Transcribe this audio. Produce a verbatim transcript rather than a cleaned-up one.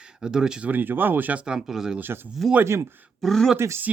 До речі, зверніть увагу, зараз Трамп теж заявив, зараз вводим проти всіх.